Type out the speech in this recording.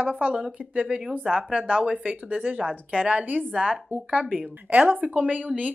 Estava falando que deveria usar para dar o efeito desejado, que era alisar o cabelo. Ela ficou meio líquida.